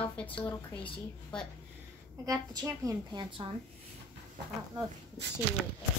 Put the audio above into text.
Outfit's a little crazy, but I got the champion pants on. I don't know if you can see it.